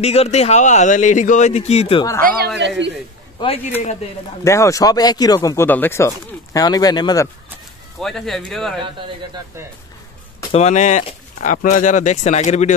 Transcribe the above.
এডি করতে হাওয়া, তাহলে এডি গোবাইতে কি হইতো? দেখো সব একই রকম কোদাল, দেখছো? হ্যাঁ অনেক ভাই নেমে যান। তো মানে আপনারা যারা দেখছেন আগের ভিডিও।